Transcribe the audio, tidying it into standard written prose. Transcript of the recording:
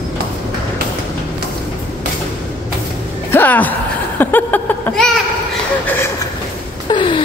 Ha!